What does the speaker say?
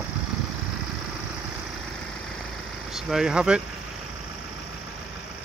So there you have it.